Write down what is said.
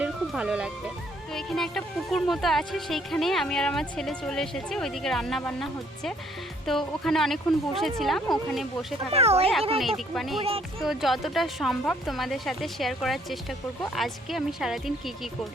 খুব ভালো লাগবে। তো এখানে একটা পুকুর মতো আছে, সেইখানে আমি আর আমার ছেলে চলে এসেছি। ওইদিকে রান্না বান্না হচ্ছে, তো ওখানে অনেকক্ষণ বসেছিলাম। ওখানে বসে থাকার পরে এখন এই দিক পানে। তো যতটা সম্ভব তোমাদের সাথে শেয়ার করার চেষ্টা করব আজকে আমি সারাদিন কি কি করি।